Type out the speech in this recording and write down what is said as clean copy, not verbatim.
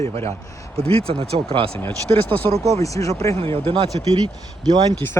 Варіант. Подивіться на цього красення. 440-й, свіжопригнаний, 11 рік, біленький.